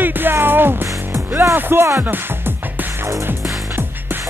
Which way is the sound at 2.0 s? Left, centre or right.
Right.